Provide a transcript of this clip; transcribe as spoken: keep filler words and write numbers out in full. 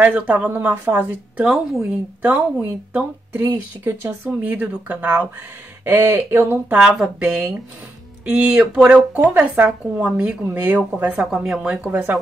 Eu tava numa fase tão ruim, tão ruim, tão triste, que eu tinha sumido do canal. É, eu não tava bem. E por eu conversar com um amigo meu, conversar com a minha mãe, conversar